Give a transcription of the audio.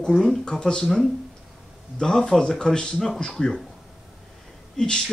Okurun kafasının daha fazla karıştığına kuşku yok. İçişleri.